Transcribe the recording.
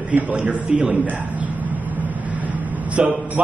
People, and you're feeling that. So.